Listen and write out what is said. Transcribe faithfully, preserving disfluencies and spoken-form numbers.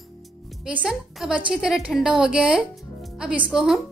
बेसन अब अच्छी तरह ठंडा हो गया है। अब इसको हम